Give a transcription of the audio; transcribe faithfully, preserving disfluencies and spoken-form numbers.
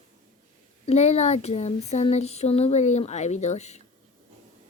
Leyla'cığım, sana şunu vereyim. Ay bir dur.